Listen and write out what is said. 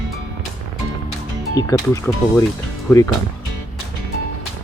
І катушка фаворит Хурікан.